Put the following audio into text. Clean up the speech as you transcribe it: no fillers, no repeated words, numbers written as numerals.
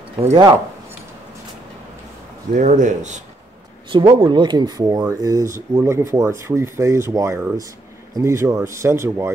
There we go. There it is. So what we're looking for is we're looking for our three-phase wires, and these are our sensor wires.